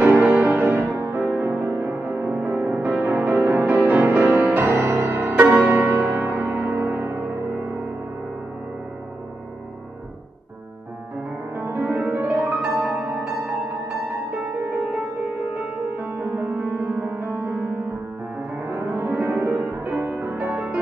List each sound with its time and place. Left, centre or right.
0.0 s music: right
0.9 s music: right
1.3 s music: right
4.6 s music: right
11.5 s music: right
16.0 s music: right
18.5 s music: right